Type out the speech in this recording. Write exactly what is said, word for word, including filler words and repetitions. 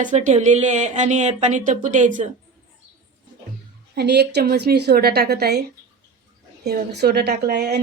गॅसवर ठेवलेले आहे आणि हे पाणी तपू द्यायचं. आणि एक चम्मच मी सोडा टाकत आहे. हे बघा, सोडा टाकला आहे. आणि.